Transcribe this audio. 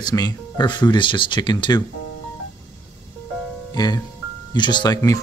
Me. Her food is just chicken too. Yeah, you just like me.